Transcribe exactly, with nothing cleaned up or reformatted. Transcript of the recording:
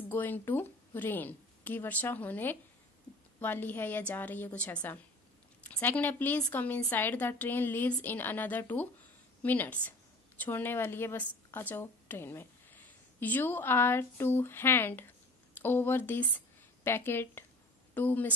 Going to rain, की वर्षा होने वाली है या जा रही है, कुछ ऐसा। सेकंड है, please come inside, the train leaves in another two minutes. छोड़ने वाली है, बस आ जाओ ट्रेन में। You are to hand over this packet to.